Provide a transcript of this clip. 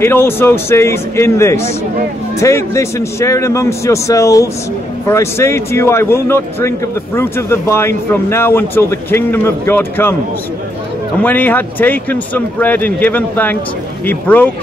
It also says in this, "Take this and share it amongst yourselves, for I say to you, I will not drink of the fruit of the vine from now until the kingdom of God comes." And when he had taken some bread and given thanks, he broke